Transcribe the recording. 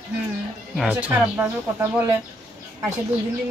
হুম। খারাপ ভাবে কথা বলে, আসে 2 দিন।